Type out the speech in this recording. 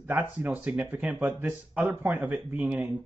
That's, you know, significant. But this other point of it being an